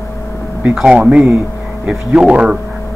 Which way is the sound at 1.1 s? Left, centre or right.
Centre.